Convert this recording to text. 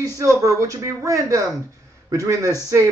Silver, which will be randomed between the Sabres.